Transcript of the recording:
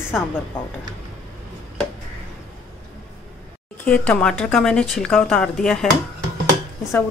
Sambar powder. देखिए टमाटर का मैंने छिलका उतार दिया है, ये सब।